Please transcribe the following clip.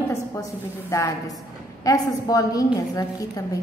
Muitas possibilidades. Essas bolinhas aqui também.